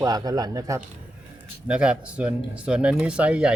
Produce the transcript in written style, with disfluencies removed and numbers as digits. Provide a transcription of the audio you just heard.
กว่ากันหลันนะครับ ส่วนอันนี้ไซส์ใหญ่